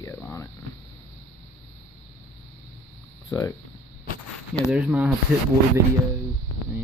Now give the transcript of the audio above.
On it. So, yeah, there's my Pip-Boy video.